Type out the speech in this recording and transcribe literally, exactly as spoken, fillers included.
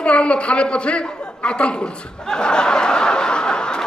आउन थालेपछि आतंक हुन्छ।